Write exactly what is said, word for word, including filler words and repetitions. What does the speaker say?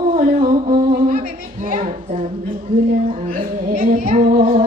นอ ภาพจำคือหน้าแม่พ่อ